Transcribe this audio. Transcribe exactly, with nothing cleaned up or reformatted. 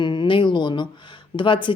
Нейлону. двадцять.